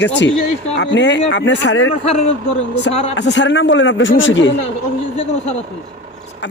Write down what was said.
যাচ্ছি। আপনি স্যারের স্যারের ধরেন স্যার। আচ্ছা, স্যারের নাম বলেন, আপনার সমস্যা কি? অফিসে যে কোনো স্যার আছে।